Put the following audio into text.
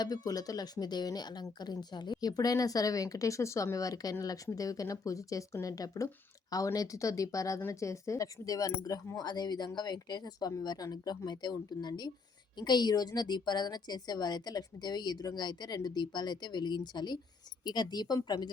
గులాబీ పూలతో లక్ష్మీదేవిని అలంకరించాలి. ఎప్పుడైనా సరే వెంకటేశ్వర స్వామి వారికైనా లక్ష్మీదేవికైనా పూజ చేసుకునేటప్పుడు ఆవునేతితో దీపారాధన చేస్తే లక్ష్మీదేవి అనుగ్రహము, అదే విధంగా వెంకటేశ్వర స్వామి వారి అనుగ్రహం అయితే ఉంటుందండి. ఇంకా ఈ రోజున దీపారాధన చేసే వారైతే లక్ష్మీదేవి ఎదురుగా అయితే 2 దీపాలు అయితే వెలిగించాలి. ఇక దీపం ప్రమిద.